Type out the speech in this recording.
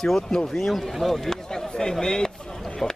Esse outro novinho. Novinho, tá com 6 meses.